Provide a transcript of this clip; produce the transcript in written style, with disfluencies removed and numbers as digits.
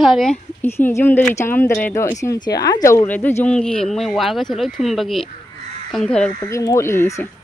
ꯐꯔꯦ, ꯏꯁꯤꯡ ꯌꯨꯝꯗꯗꯤ ꯆꯪꯉꯝꯗ꯭ꯔꯦ꯫ ꯑꯗꯣ ꯏꯁꯤꯡꯁꯦ ꯌꯧꯔꯦ꯫ ꯑꯗꯣ ꯌꯨꯝꯒꯤ ꯃꯣꯏ ꯋꯥꯜꯒꯁꯦ ꯂꯣꯏ ꯊꯨꯝꯕꯒꯤ, ꯀꯪꯊꯔꯛꯄꯒꯤ ꯃꯣꯠꯂꯤꯅꯤꯁꯦ꯫